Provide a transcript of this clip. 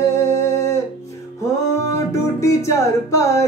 हो टूटी चारपाई।